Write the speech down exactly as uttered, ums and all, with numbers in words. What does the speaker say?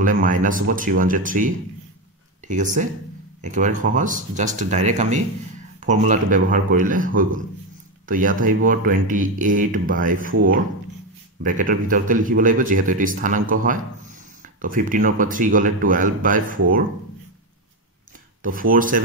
হ'লে মাইনাছ হ'ব, three one যে থ্ৰী। ঠিক আছে, একেবাৰে সহজ, জাষ্ট ডাইৰেক্ট আমি ফৰ্মুলাটো ব্যৱহাৰ কৰিলে হৈ গ'ল। তো ইয়াত আহিব twenty eight বাই ফ'ৰ, ব্ৰেকেটৰ ভিতৰতে লিখিব লাগিব যিহেতু এইটো স্থানাংক হয়। তো ফিফটিনৰ পৰা থ্ৰী গ'লে টুৱেল্ভ বাই ফ'ৰ। তো ফ'ৰ ছেভেন।